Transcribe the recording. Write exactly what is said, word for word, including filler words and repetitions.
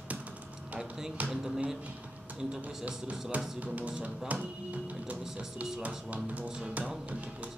I think internet interface S zero slash zero no shutdown, interface S zero slash one no shutdown, interface.